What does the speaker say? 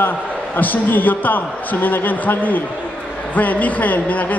השני יותם שמנגן חליל ומיכאל מנגן.